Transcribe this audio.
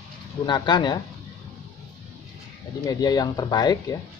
Gunakan ya. Jadi media yang terbaik ya.